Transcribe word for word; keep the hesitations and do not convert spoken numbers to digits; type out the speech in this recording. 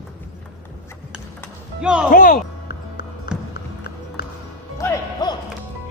Yo!